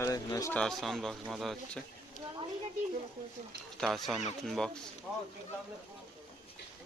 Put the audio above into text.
আর এখানে star sound box বাঁধা হচ্ছে, স্টার সাউন্ড নতুন বক্স।